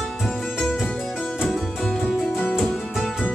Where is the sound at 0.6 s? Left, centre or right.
Centre.